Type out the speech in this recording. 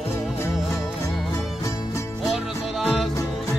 Por todas sus